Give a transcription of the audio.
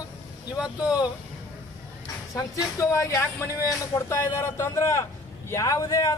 ಇವತ್ತು ಸಂಕ್ಷಿಪ್ತವಾಗಿ ಯಾಕೆ ಮನವಿಯನ್ನು ಕೊಡ್ತಾ ಇದ್ದಾರೆ ಅಂತಂದ್ರ, ಯಾವುದೇ.